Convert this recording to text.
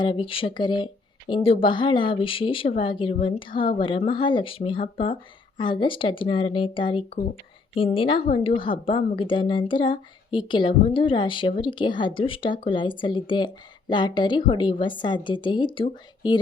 ವೀಕ್ಷಕರೇ, ಇಂದು ಬಹಳ ವಿಶೇಷವಾಗಿರುವಂತಹ ವರಮಹಾಲಕ್ಷ್ಮಿ ಹಬ್ಬ ಆಗಸ್ಟ್ 16ನೇ ತಾರೀಕು. ಇಂದಿನ ಒಂದು ಹಬ್ಬ ಮುಗಿದ ನಂತರ ಈ ಕೆಲವೊಂದು ರಾಶಿಯವರಿಗೆ ಅದೃಷ್ಟ ಕುಲಾಯಿಸಲಿದೆ. ಲಾಟರಿ ಹೊಡೆಯುವ ಸಾಧ್ಯತೆ ಇದ್ದು ಈ.